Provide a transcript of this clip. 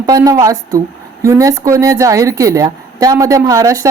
संपन्न वास्तू युनेस्कोने जाहीर केल्या. त्यामध्ये महाराष्ट्र.